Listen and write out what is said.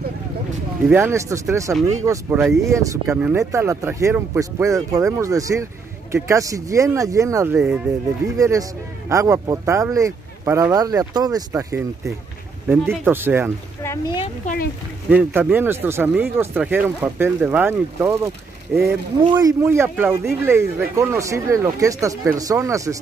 Y vean estos tres amigos por ahí en su camioneta, la trajeron, pues podemos decir que casi llena, llena de víveres, agua potable, para darle a toda esta gente. Benditos sean. La mía, ¿cuál es? Miren, también nuestros amigos trajeron papel de baño y todo. Muy, muy aplaudible y reconocible lo que estas personas están.